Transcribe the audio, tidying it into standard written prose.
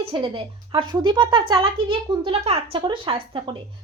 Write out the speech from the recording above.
ছেড়ে দেয়। আর সুদীপা তার চালাকি দিয়ে কুন্তলাকে আচ্ছা করে শায়েস্তা করে।